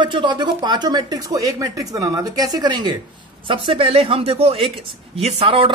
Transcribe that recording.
बच्चों तो आप देखो पांचों मैट्रिक्स को एक मैट्रिक्स बनाना, तो कैसे करेंगे? सबसे पहले हम देखो एक ये सारा ऑर्डर।